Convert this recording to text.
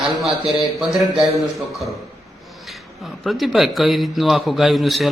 હાલમાં અત્યારે 15 ગાયોનો સ્ટોક ખરો. પ્રદીપભાઈ, કઈ રીતનું આખું ગાયનું સેલ?